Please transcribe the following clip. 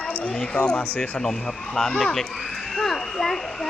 อันนี้ก็มาซื้อขนมครับร้านเล็ก พ่อร้าน